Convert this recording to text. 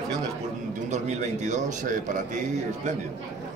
Después de un 2022 para ti espléndido.